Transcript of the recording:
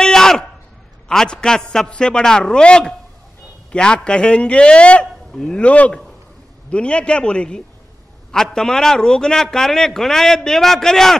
यार, आज का सबसे बड़ा रोग क्या कहेंगे लोग, દુનિયા ક્યાં બોલેગી? આ તમારા રોગના કારણે ઘણાએ દેવા કર્યા.